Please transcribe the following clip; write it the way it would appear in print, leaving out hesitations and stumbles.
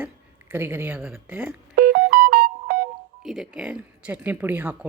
ಗರಿ ಗರಿಯಾಗುತ್ತೆ. ಇದಕ್ಕೆ ಚಟ್ನಿ ಪುಡಿ ಹಾಕ್ಕೊಂಡು.